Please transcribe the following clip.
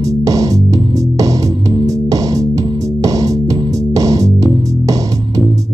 (no speech)